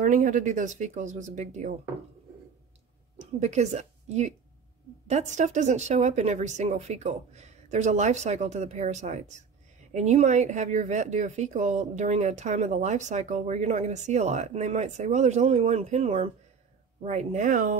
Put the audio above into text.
Learning how to do those fecals was a big deal because that stuff doesn't show up in every single fecal. There's a life cycle to the parasites. And you might have your vet do a fecal during a time of the life cycle where you're not going to see a lot. And they might say, well, there's only one pinworm right now.